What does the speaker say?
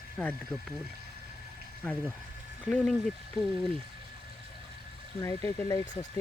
అదిగో పూల్, అదిగో cleaning with pool. Night అయితే లైట్స్ వస్తాయి.